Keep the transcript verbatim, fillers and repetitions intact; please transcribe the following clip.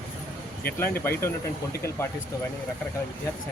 ఎట్లాంటి బయట ఉన్నటువంటి పొలిటికల్ పార్టీస్తో కానీ, రకరకాల విద్యార్థి.